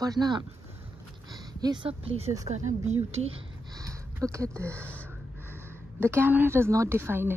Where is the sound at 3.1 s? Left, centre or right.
Centre.